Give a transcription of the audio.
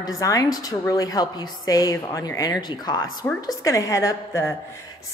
Designed to really help you save on your energy costs. We're just gonna head up the